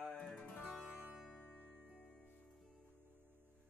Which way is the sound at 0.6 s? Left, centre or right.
Centre.